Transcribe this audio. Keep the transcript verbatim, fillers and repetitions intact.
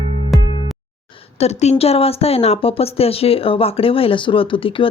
तर तीन चार वाजता आहे ना आपोआपच ते असे वाकडे व्हायला सुरुवात होते किंवा.